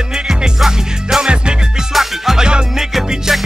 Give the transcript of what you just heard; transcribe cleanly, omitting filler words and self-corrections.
Nigga can't drop me. Dumbass niggas be sloppy. A young nigga be checking.